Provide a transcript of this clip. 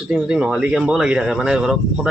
Shooting নহ'লে কেম্বাও লাগি থাকে, মানে ধৰক সদায়।